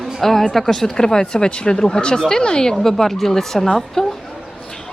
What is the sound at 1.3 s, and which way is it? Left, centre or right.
Speech, left.